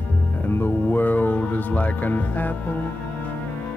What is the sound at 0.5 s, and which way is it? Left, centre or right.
Speech, left.